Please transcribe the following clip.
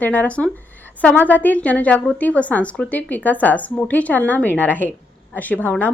येणार असून समाजातील जनजागृती व सांस्कृतिक विकासास मोठी चालना मिळणार आहे, अशी भावना.